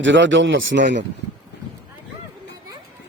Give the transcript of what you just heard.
Hadi olmasın aynen.